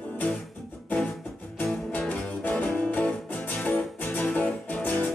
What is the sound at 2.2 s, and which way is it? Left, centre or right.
Music, left.